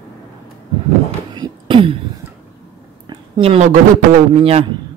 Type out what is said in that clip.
Немного выпало у меня.